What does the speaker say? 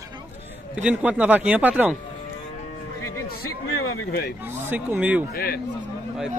Pedindo quanto na vaquinha, patrão? Pedindo 5 mil, meu amigo velho. 5 mil. É. Aí,